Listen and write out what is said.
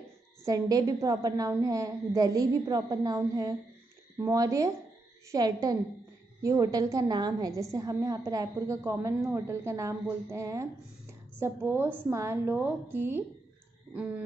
Sunday भी proper noun है, दिल्ली भी प्रॉपर नाउन है। मौर्य शेरटन ये होटल का नाम है। जैसे हम यहाँ पर रायपुर का कॉमन होटल का नाम बोलते हैं। सपोज मान लो कि।